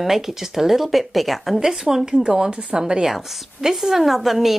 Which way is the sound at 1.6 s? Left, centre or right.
Centre.